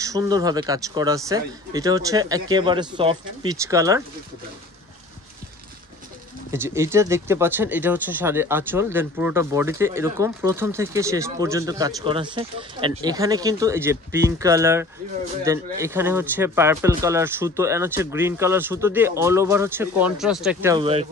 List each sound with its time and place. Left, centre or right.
0.0 s speech: centre
6.5 s speech: centre
20.7 s speech: centre